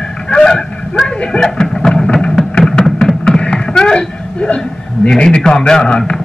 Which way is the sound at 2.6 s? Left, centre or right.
Centre.